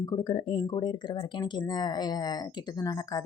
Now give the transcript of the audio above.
என் கூட இருக்கிற வரைக்கும் எனக்கு எந்த கெட்டதும் நடக்காது.